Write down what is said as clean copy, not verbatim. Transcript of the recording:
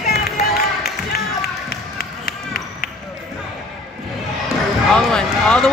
All the way. All the way.